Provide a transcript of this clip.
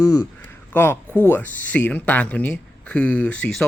ก็คู่สีน้ำตาลตัวนี้คือสีส้ม